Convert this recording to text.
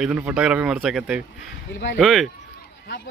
ಇದನ್ನ ಫೋಟೋಗ್ರಫಿ ಮಾಡ್ಸಕತ್ತೇವಿ. ಓಯ್.